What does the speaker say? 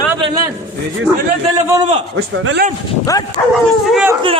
Ne yapıyorsun lan? Ver lan telefonumu. Ver lan. Lan. Suçlu yaptın.